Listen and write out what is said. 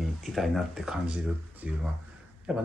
いたいなって感じるっていうのは、やっぱ。